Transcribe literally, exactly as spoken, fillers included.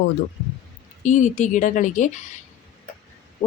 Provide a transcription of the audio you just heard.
ಈ ರೀತಿ ಗಿಡಗಳಿಗೆ.